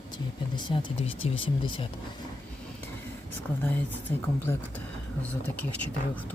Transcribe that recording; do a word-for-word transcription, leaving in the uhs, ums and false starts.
T п'ятдесят і двісті вісімдесят. Складається цей комплект з таких чотирьох.